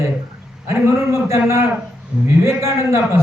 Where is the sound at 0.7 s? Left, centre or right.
Right.